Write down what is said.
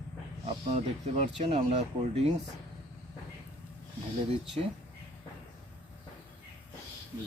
আপনারা দেখতে পাচ্ছেন আমরা কোল্ড ড্রিঙ্কস ঢেলে দিচ্ছি।